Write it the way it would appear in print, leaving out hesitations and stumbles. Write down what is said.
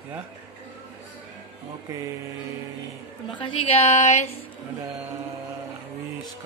Ya. Oke. Terima kasih guys. Dadah. Wis.